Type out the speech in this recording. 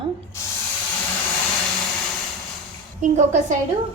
ఇంకొక సైడు.